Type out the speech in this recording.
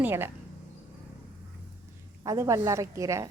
இலை, அது வல்லாரைக்கீரை.